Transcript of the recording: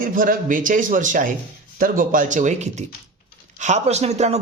फरक 42 वर्ष आहे, तर गोपालचे वय किती? हा प्रश्न मित्रांनो.